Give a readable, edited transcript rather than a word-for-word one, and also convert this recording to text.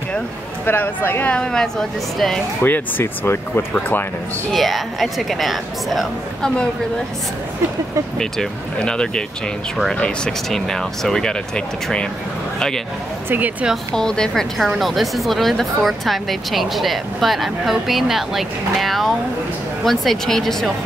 Go. But I was like, yeah, we might as well just stay. We had seats with recliners. Yeah, I took a nap, so I'm over this. Me too. Another gate change. We're at A16 now, so we gotta take the tram again. To get to a whole different terminal. This is literally the fourth time they've changed it, but I'm hoping that like now, once they change this to a